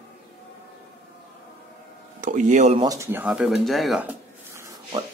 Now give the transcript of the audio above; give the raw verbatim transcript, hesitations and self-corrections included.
तो ये ऑलमोस्ट यहाँ पे बन जाएगा। और।